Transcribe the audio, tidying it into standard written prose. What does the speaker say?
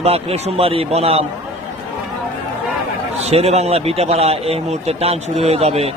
Bug Reshambari বনাম শেরে বাংলা ভিটাপাড়া এই মুহূর্তে টান শুরু হয়ে যাবে।